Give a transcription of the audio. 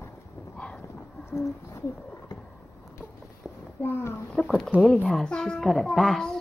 Look what Kaylee has. She's got a bat.